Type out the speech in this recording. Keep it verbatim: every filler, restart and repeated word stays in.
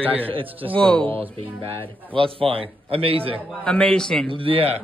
Right here. It's just Whoa. The walls being bad. Well, that's fine. Amazing. Amazing. Yeah.